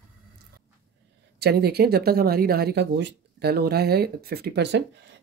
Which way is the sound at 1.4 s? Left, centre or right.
Right.